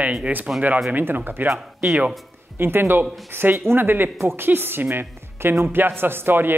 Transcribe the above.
Lei risponderà, ovviamente non capirà. Io intendo, sei una delle pochissime che non piazza storie.